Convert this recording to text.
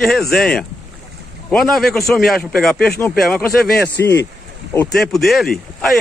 De resenha. Quando nós vem com o seu miagem pra pegar peixe, não pega. Mas quando você vem assim, o tempo dele, aí.